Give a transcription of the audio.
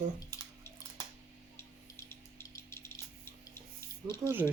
Ну, тоже.